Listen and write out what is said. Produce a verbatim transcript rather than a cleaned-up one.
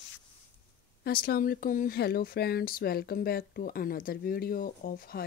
Assalamu alaikum, hello friends, welcome back to another video of.